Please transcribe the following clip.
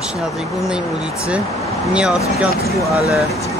Właśnie na tej głównej ulicy, nie od piątku, ale